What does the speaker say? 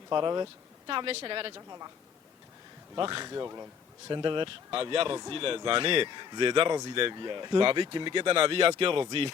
Para ver. Tamam, 5 lira vereceğim valla. Bak. Sen de ver. Abi ya rezile zani zêde rezile biye. Navê kimlikê te navê yaskê rezîl.